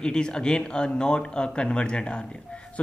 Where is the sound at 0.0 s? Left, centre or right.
Centre.